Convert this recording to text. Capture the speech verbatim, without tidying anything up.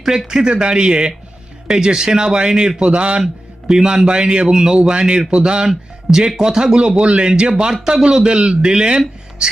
প্রেক্ষিতে দাঁড়িয়ে এই যে সেনাবাহিনীর প্রধান, বিমান বাহিনী এবং নৌবাহিনীর প্রধান যে কথাগুলো বললেন, যে বার্তাগুলো দিলেন।